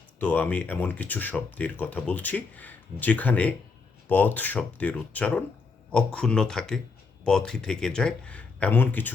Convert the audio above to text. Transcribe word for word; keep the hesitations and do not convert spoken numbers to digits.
তো আমি এমন কিছু শব্দের কথা বলছি যেখানে পথ শব্দের উচ্চারণ অক্ষুণ্ণ থাকে, পথই থেকে যায়, এমন কিছু।